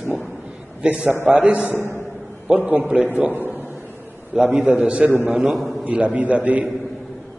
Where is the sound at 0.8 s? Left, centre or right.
Right.